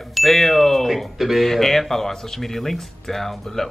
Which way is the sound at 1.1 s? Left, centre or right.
Centre.